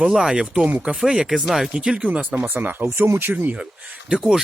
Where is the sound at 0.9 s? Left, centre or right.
Right.